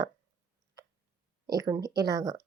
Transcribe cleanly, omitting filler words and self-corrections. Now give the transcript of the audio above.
ఇగోండి ఇలాగా.